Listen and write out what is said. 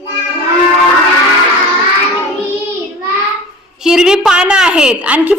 हिरवी पानं आहेत. आणखी?